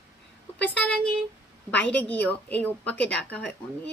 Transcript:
Oppa সারাঙে। বাইরে গিয়েও এই ওপ্পাকে ডাকা হয় অনেক।